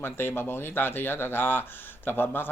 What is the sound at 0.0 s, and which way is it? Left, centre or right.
Speech, left.